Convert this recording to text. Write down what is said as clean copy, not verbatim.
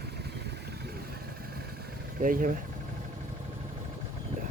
เลยใช่ไหม